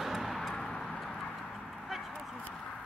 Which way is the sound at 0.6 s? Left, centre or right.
Centre.